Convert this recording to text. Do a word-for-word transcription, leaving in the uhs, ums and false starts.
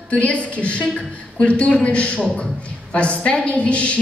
Турецкий шик, культурный шок. Восстание вещей.